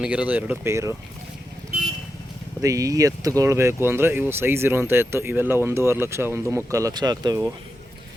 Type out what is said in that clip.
ನನಗಿರೋದು ಎರಡು ಪೇರು. ಅದೇ ಈ ಎತ್ತುಗಳು ಬೇಕು ಅಂದರೆ ಇವು ಸೈಜ್ ಇರುವಂಥ ಎತ್ತು. ಇವೆಲ್ಲ 1.5 ಲಕ್ಷ, 1.75 ಲಕ್ಷ ಆಗ್ತವೆ ಇವು.